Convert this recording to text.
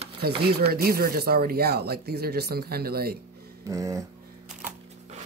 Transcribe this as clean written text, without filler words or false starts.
Because these were just already out. Like, these are just some kind of like. Yeah.